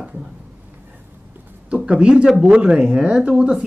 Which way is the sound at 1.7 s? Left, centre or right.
Right.